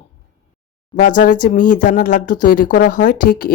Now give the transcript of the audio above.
বাজারে যে মিহিদানার লাড্ডু তৈরি করা হয় ঠিক